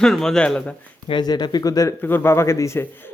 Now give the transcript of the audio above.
মজা আলাদা। গাইজ, এটা পিকুর বাবাকে দিয়েছে।